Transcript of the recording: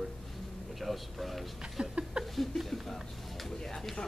Which I was surprised, but 10 times smaller. Yeah.